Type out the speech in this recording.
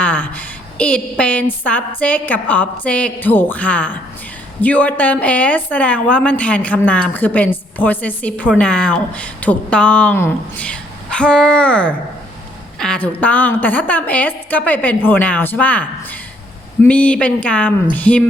It เป็น subject กับ object ถูกค่ะ Your เติม s แสดงว่ามันแทนคำนามคือเป็น possessive pronoun ถูกต้อง Her ถูกต้อง แต่ถ้าเติม s ก็ไปเป็น pronoun ใช่ป่ะ Me เป็นกรรม him.